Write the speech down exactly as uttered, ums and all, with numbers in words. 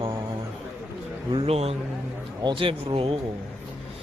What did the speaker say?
어, 물론 어제부로.